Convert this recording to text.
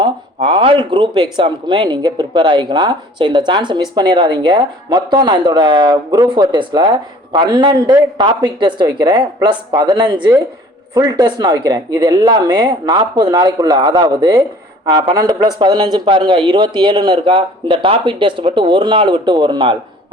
All group எக்ஸாமுக்குமே நீங்கள் prepare ஆகிக்கலாம். So இந்த சான்ஸை மிஸ் பண்ணிடாதீங்க. மொத்தம் நான் இதோட குரூப் 4 டெஸ்ட்டில் 12 டாபிக் டெஸ்ட் வைக்கிறேன், plus 15 full test நான் வைக்கிறேன். இது எல்லாமே 40 நாளைக்குள்ள, அதாவது 12 ப்ளஸ் 15 பாருங்கள், 27ன்னு இருக்கா? இந்த டாபிக் டெஸ்ட் மட்டும் ஒரு நாள் விட்டு ஒரு நாள்.